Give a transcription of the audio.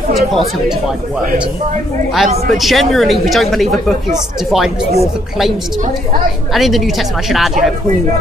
It's part of the divine word. But generally, we don't believe a book is divine because the author claims to be divine. And in the New Testament, I should add, Paul